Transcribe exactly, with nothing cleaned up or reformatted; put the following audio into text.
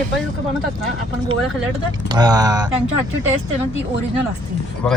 नेपाळी लोक बनवतात ना, आपण गोव्याला खाल्लं तर हा त्यांच्या हातची टेस्ट आहे ना, ती ओरिजिनल असते. बघा.